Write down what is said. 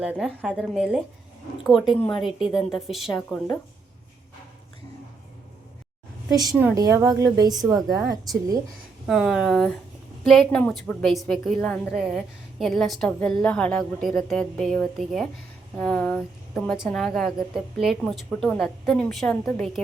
ಅದರ ಮೇಲೆ ಕೋಟಿಂಗ್ ಮಾಡಿ ಇಟ್ಟಿದ್ದಂಥ ಫಿಶ್ ಹಾಕ್ಕೊಂಡು, ಫಿಶ್ ನೋಡಿ ಯಾವಾಗಲೂ ಬೇಯಿಸುವಾಗ ಆ್ಯಕ್ಚುಲಿ ಪ್ಲೇಟ್ನ ಮುಚ್ಚಿಬಿಟ್ಟು ಬೇಯಿಸಬೇಕು. ಇಲ್ಲ ಅಂದರೆ ಎಲ್ಲ ಸ್ಟವ್ವೆಲ್ಲ ಹಾಳಾಗ್ಬಿಟ್ಟಿರುತ್ತೆ. ಅದು ಬೇಯೋ ಹೊತ್ತಿಗೆ ತುಂಬ ಚೆನ್ನಾಗಾಗುತ್ತೆ. ಪ್ಲೇಟ್ ಮುಚ್ಚಿಬಿಟ್ಟು ಒಂದು 10 ನಿಮಿಷ ಅಂತೂ ಬೇಕೇ.